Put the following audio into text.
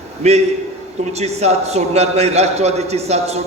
मी तुमची साथ सोडणार नाही, राष्ट्रवादीची साथ सोडणार.